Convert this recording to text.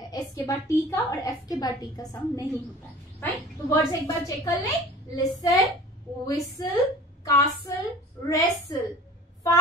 S के बाद T का और एफ के बाद टी का साउंड नहीं होता है। फाइन, तो वर्ड्स एक बार चेक कर लें। Listen, whistle, castle, wrestle.